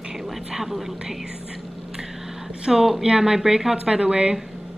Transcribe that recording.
Okay, let's have a little taste. So yeah, my breakouts, by the way,